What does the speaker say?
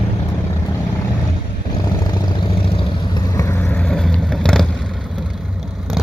(no speech)